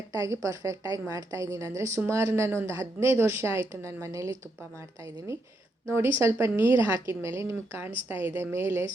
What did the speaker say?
ಪರ್ಫೆಕ್ಟಾಗಿ ಮಾಡ್ತಾಯಿದ್ದೀನಿ. ಅಂದರೆ ಸುಮಾರು ನಾನೊಂದು 15 ವರ್ಷ ಆಯಿತು ನಾನು ಮನೇಲಿ ತುಪ್ಪ ಮಾಡ್ತಾಯಿದ್ದೀನಿ. ನೋಡಿ, ಸ್ವಲ್ಪ ನೀರು ಹಾಕಿದ ಮೇಲೆ ನಿಮ್ಗೆ ಕಾಣಿಸ್ತಾ ಇದೆ ಮೇಲೆ.